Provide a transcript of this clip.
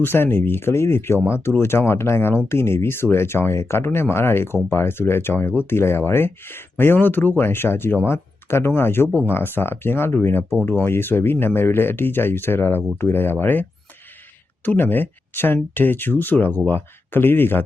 ူးဆန်းနေပြီကလေးတွေပြောမှသူတို့အကြောင်းကတနိုင်ငံလုံးသိနေပြီဆိုတဲ့အကြောင်းရဲ့ကာတွန်းထဲမှာအဲ့ဒါတွေအကုန်ပါတယ်ဆိုတဲ့အကြောင်းရဲ့ကိုသိလိုက်ရပါတယ်။မယုံလို့သူတို့ကိုယ်တိုင်ရှာကြည့်တော့မှကာတွန်းကရုပ်ပုံကအစအပြင်ကလူတွေနဲ့ပုံတူအောင်ရေးဆွဲပြီးနာမည်တွေလည်းအတိအကျယူဆွဲထားတာကိုတွေ့လိုက်ရပါတယ်။သူ့နာမည်ချန်တေဂျူးဆိုတာကိုပါကလေးတွေက